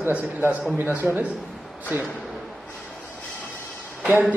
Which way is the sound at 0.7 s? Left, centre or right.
Right.